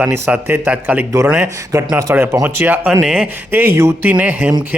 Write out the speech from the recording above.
સાથે તાત્કાલિક ધોરણે ઘટના સ્થળે પહોંચ્યા અને એ યુવતીને હેમખેમ.